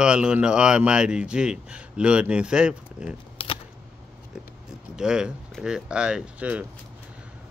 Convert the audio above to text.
Call on the Almighty G, Lord and Savior. Duh. All right, sure.